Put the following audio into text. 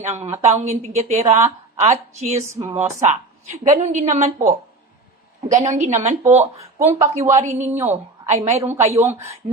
Ang mga taong inggitera at chismosa. Ganon din naman po kung pakiwari ninyo ay mayroon kayong